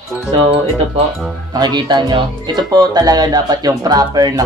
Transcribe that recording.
So, ito po, nakikita nyo. Ito po talaga dapat yung proper na